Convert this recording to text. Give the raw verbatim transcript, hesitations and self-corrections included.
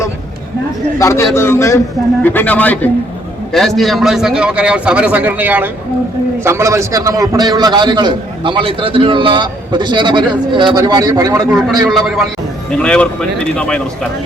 നടത്തിയത് നിന്ന് വിഭിന്നമായിട്ട് K S T employees സംഘം നമുക്കറിയാം, സമര സംഘടനയാണ്. ശമ്പള പരിഷ്കരണം ഉൾപ്പെടെയുള്ള കാര്യങ്ങൾ നമ്മൾ ഇത്തരത്തിലുള്ള പ്രതിഷേധ പരി- ഏഹ് പരിപാടി, പണിമുടക്ക് ഉൾപ്പെടെയുള്ള പരിപാടി. നിങ്ങളേവർക്കും വിനീതമായ നമസ്കാരം.